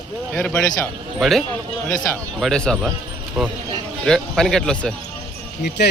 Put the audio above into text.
పేరు బడేసా. బడే బడేసా. బడే సాబా. పనికి ఎట్లా వస్తాయి? ఇట్లే.